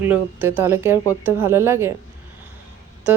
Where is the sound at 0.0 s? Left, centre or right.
Centre.